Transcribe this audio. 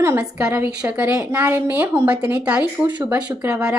ನಮಸ್ಕಾರ ವೀಕ್ಷಕರೇ, ನಾಳೆ ಮೇ 9ನೇ ತಾರೀಕು ಶುಭ ಶುಕ್ರವಾರ.